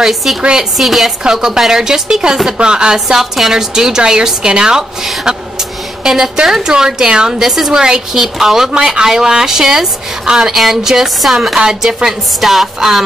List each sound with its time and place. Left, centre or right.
0.0 s a woman's voice: centre
1.2 s a woman's voice: centre
3.2 s a woman's voice: centre
6.0 s a woman's voice: centre
12.1 s a woman's voice: centre